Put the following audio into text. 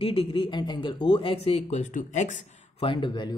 degree and angle OXA equals to X. Find the value.